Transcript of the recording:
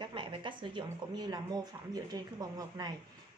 Các mẹ về cách sử dụng cũng như là mô phỏng dựa trên cái bầu ngực này.